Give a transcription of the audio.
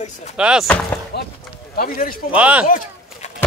Raz. David, jdeš pomalu, Dva. Pojď.